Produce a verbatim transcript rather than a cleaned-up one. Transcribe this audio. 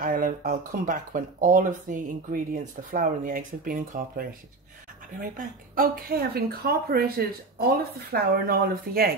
I'll, I'll come back when all of the ingredients, the flour and the eggs, have been incorporated. I'll be right back. Okay, I've incorporated all of the flour and all of the eggs.